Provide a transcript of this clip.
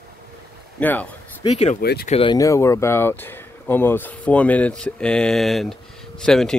Now, speaking of which, because I know we're about almost 4 minutes and 17